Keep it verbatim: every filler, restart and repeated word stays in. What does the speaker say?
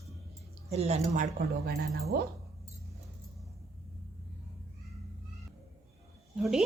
ಎಲ್ಲನೂ ಮಾಡ್ಕೊಂಡು ಹೋಗೋಣ ನಾವು. ನೋಡಿ.